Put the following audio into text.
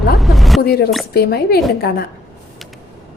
നമുക്ക് പുതിയൊരു റെസിപ്പിയുമായി വീണ്ടും കാണാം.